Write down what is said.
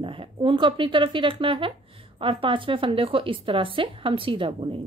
है। ऊन को अपनी तरफ ही रखना है और पांचवें फंदे को इस तरह से हम सीधा बुनेंगे।